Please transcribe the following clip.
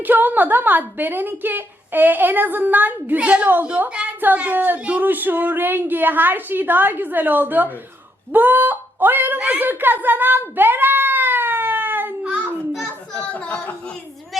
Olmadı ama Beren'inki en azından güzel oldu. Tadı, duruşu, rengi, her şey daha güzel oldu. Evet. Bu oyunumuzu kazanan Beren. Hafta sonu hizmet.